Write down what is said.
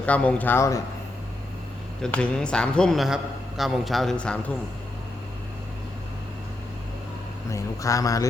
9โมงเช้าเนี่ย จนถึง3ทุ่มนะครับ9โมงเช้าถึง3ทุ่ม นี่ลูกค้ามาเ